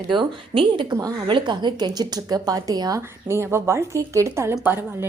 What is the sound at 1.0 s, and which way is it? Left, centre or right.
Speech, right.